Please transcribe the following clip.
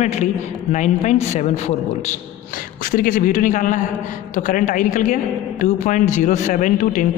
9.74 volts। उस तरीके से V2 निकालना है तो करंट I निकल गया 2.072 10।